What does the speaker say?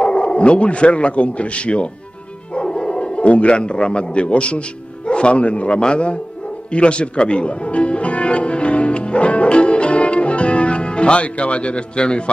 No vull fer la concreció. Un gran ramat de gossos fan l'enramada i la cercavila. Ai, cavaller estreno i.